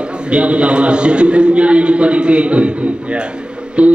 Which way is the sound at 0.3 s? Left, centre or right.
Right.